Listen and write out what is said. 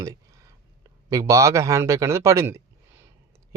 మీకు బాగా hand brake అనేది పడింది.